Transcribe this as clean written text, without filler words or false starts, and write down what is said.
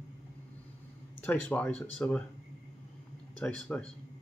Taste-wise, it's similar taste to this.